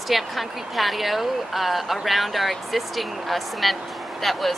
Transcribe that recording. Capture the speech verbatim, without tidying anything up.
Stamped concrete patio uh, around our existing uh, cement that was.